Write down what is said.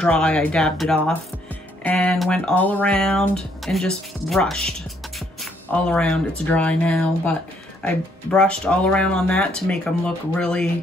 Dry, I dabbed it off and went all around and just brushed all around. It's dry now, but I brushed all around on that to make them look really